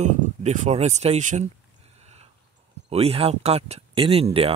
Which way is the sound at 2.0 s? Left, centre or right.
Right.